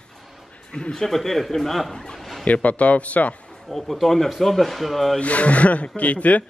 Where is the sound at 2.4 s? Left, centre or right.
Left.